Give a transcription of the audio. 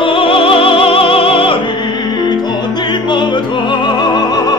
Alito di povertà.